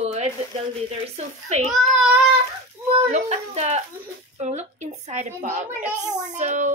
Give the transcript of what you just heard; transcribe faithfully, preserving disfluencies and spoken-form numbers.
The leather is so thick. Look at the look inside the bag. It's so.